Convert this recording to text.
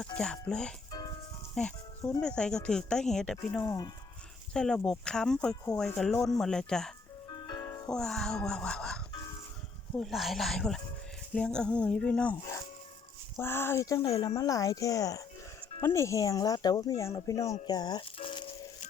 จับเลย เนี่ย ซูนไปใส่กะถืกแต่เห็ดอะพี่น้อง ใส่ระบบค้ำค่อยๆ ก็หล่นหมดเลยจ้ะ ว้าว ว้าว ว้าว ว้าว อุ้ย หลายหลายพุ้นล่ะ เลี้ยงเออเฮ้ยพี่น้อง ว้าว เฮ็ดจั่งใดล่ะมาหลายแท้ มันได้แห้งละ แต่ว่าไม่หยังดอกพี่น้องจ๋า